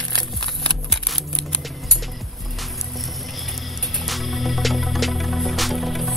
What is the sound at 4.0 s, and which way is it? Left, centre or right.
Music, centre.